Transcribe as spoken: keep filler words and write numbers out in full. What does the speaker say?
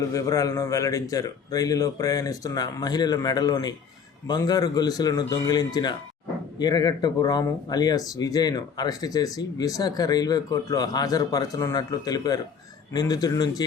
వివరాలను వెల్లడించారు. రైలులో ప్రయాణిస్తున్న మహిళల మెడలోని బంగారు గొలుసులను దొంగిలించిన ఇరగట్టపు రాము అలియాస్ విజయ్ను అరెస్టు చేసి విశాఖ రైల్వే కోర్టులో హాజరుపరచనున్నట్లు తెలిపారు. నిందితుడి నుంచి.